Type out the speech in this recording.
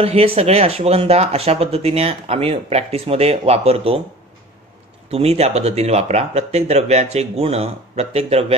हे सगळे अश्वगंधा अशा पद्धतीने आम्ही प्रॅक्टिसमध्ये वापरतो, तुम्ही त्या पद्धतीने वापरा. प्रत्येक द्रव्याचे गुण, प्रत्येक द्रव्या.